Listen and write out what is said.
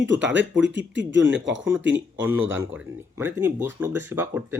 কিন্তু তাদের পরিতৃপ্তির জন্য কখনো তিনি অন্নদান করেননি। মানে তিনি বৈষ্ণবদের সেবা করতেন।